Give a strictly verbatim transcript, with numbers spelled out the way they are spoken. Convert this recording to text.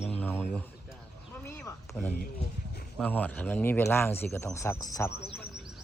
ยังเนาอยู่ เพราะนั้น มาหอดคันมันมีเวลาจั่งซี้ก็ต้องซักซัก